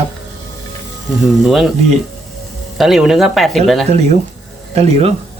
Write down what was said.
อื้อหือล้วน นี่ ตะหลิวนึงก็80แล้วนะ ตะหลิวตะหลิว